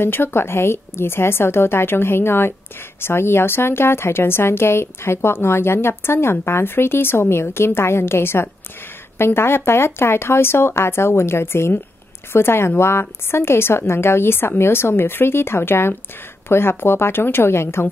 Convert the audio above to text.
迅速崛起，而且受到大眾喜愛，所以有商家睇準商機，喺國外引入真人版 3D 掃描兼打印技術，並打入第一屆 Toy Show 亞洲玩具展。負責人話：新技術能夠以10秒掃描 3D 頭像，配合過百種造型同。